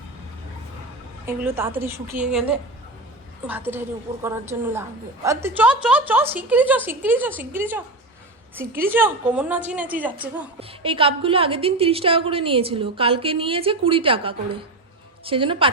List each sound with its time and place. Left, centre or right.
1.3 s a woman's voice: centre
10.6 s a woman's voice: centre